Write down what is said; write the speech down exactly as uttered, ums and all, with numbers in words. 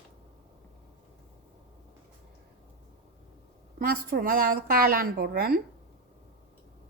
Mushroom அதாவது காளான் போடுறேன்.